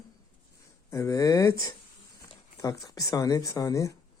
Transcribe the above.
Evet. Taktık, bir saniye, bir saniye.